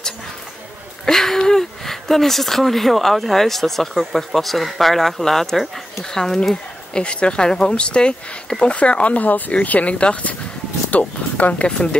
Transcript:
Dan is het gewoon een heel oud huis. Dat zag ik ook pas een paar dagen later. Dan gaan we nu even terug naar de homestay. Ik heb ongeveer anderhalf uurtje en ik dacht, top, kan ik even een